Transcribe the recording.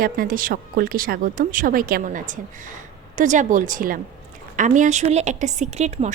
আপনাদের সকলকে স্বাগতম। সবাই কেমন আছেন? তো যা বলছিলাম, আমি আসলে একটা সিক্রেট।